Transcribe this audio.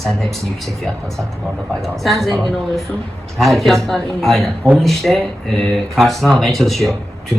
Sen hepsini yüksek fiyattan sattın, orada fayda alıyorsun falan. Sen zengin oluyorsun. Herkes Fiyatlar iniyor. Aynen. Onun işte karşısına almaya çalışıyor tüm.